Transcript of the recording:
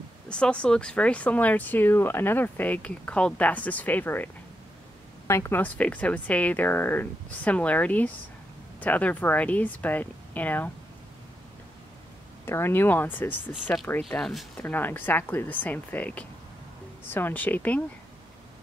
This also looks very similar to another fig called Bass's Favorite. Like most figs, I would say there are similarities to other varieties, but you know, there are nuances that separate them. They're not exactly the same fig. So in shaping,